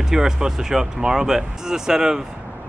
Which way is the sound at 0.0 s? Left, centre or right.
Centre.